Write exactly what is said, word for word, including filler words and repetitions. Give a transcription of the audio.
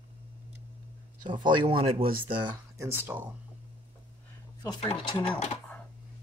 So if all you wanted was the install, feel free to tune out.